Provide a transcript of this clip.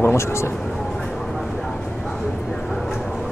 これもしかして。